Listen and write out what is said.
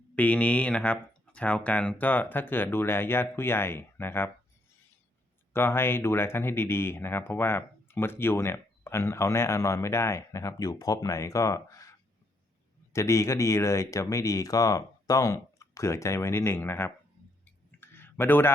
ปีนี้นะครับ ชาวกันก็ถ้าเกิดดูแลญาติผู้ใหญ่นะครับ ก็ให้ดูแลท่านให้ดีๆนะครับ เพราะว่ามฤตยูเนี่ยเอาแน่เอานอนไม่ได้นะครับ อยู่ภพไหนก็ จะดีก็ดีเลย จะไม่ดีก็ต้องเผื่อใจไว้นิดหนึ่งนะครับ มาดูดาว